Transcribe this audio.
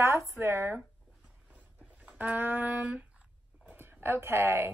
That's there. Okay.